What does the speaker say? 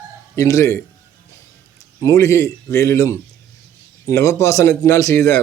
இன்று மூலிகை வேலிலும் நவபாசனத்தினால் செய்த